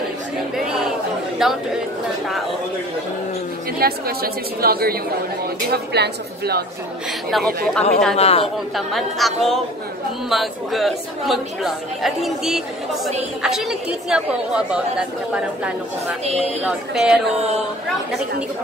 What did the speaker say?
Very down to earth na tao. And last question, since vlogger yung role mo, do you have plans of vlogging? Nako po, aminado po akong tamad ako mag-vlog. At hindi, actually nag-tweet nga po ako about that, na parang plano ko nga mag-vlog. Pero hindi ko.